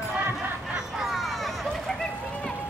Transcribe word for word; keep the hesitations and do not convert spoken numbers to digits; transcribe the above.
Let's go trick-or-treating at